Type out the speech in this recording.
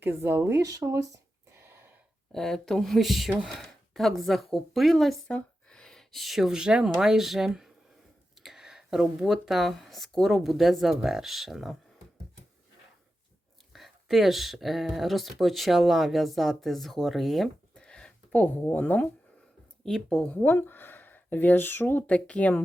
Залишилось, тому що так захопилася, що вже майже робота скоро буде завершена. Теж розпочала в'язати згори погоном, і погон в'яжу таким.